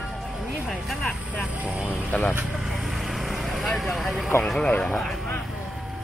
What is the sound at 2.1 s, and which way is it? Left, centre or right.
Speech, left.